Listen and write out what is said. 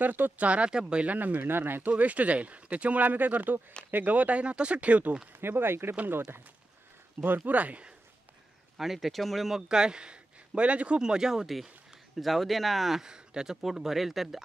तर तो चारा त्या बैलांना मिळणार नाही, तो वेस्ट जाईल. त्याच्यामुळे आम्ही काय करतो, हे गवत आहे ना तसं ठेवतो. हे बघा इकडे पण गवत आहे, भरपूर आहे. आणि त्याच्यामुळे मग काय बैलांची खूप मजा होते. जाऊ दे ना, त्याचं पोट भरेल तर.